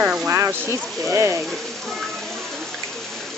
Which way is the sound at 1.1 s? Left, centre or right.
Right.